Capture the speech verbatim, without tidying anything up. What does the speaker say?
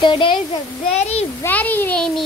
Today is a very very rainy.